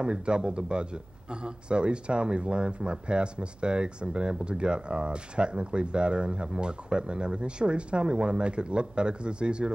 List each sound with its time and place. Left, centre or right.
0.0 s speech: right